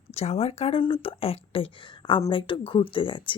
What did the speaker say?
যাওয়ার কারণ তো একটাই, আমরা একটু ঘুরতে যাচ্ছি।